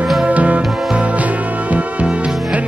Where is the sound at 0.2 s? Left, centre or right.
Right.